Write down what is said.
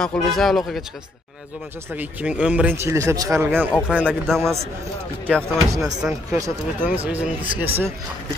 Ma'qul bo'lsa, aloqaga chiqasizlar. Mana, aziz obunachilar, sizlarga 2011-yilda ishlab chiqarilgan oq rangdagi Damas 2 avtomashinasidan ko'rsatib o'tamiz. O'zining diskasi.